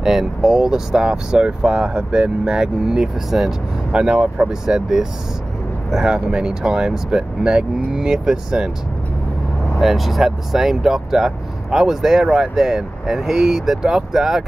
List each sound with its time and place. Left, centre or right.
0.0 s speech: centre
3.9 s speech: centre
9.8 s speech: centre